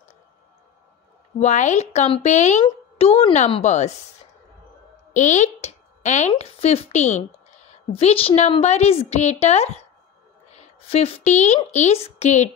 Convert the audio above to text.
While comparing two numbers, 8 and 15, which number is greater? 15 is greater.